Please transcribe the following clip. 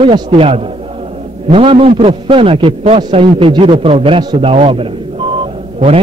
Foi hasteado. Não há mão profana que possa impedir o progresso da obra. Porém,